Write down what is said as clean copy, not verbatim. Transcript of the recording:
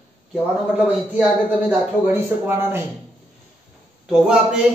કહેવાનો મતલબ અહીંથી આગળ તમે દાખલો ગણી શકવાના નહીં. તો હવે આપણે